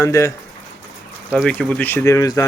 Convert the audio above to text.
De tabii ki bu dişilerimizden.